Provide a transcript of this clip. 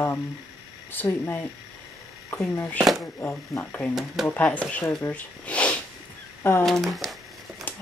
Sweetmate creamer sugar, oh, not creamer, little packs of sugars.